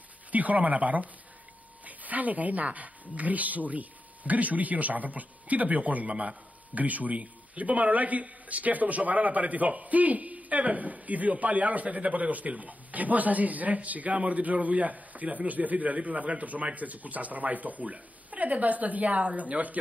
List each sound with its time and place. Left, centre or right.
0.3 s a man's voice: right